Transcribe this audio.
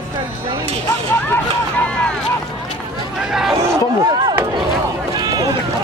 Fumble.